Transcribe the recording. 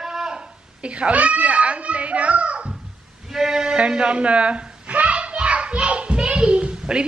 Ik ga Olivia aankleden. En dan Olivia.